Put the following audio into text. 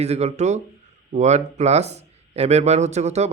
Is equal to one plus M এর মান হচ্ছে কত?